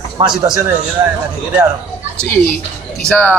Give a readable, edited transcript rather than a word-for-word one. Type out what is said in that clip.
Más situaciones de las que crearon. Sí, quizá.